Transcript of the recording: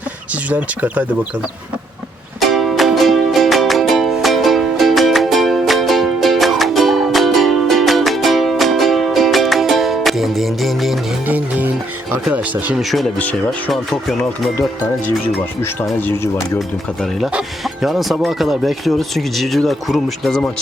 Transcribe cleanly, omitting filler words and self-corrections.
Civcivlerini çıkart, haydi bakalım. Din din din din din din din. Arkadaşlar şimdi şöyle bir şey var. Şu an Tokyo'nun altında 4 tane civciv var. 3 tane civciv var gördüğüm kadarıyla. Yarın sabaha kadar bekliyoruz çünkü civcivler kurumuş. Ne zaman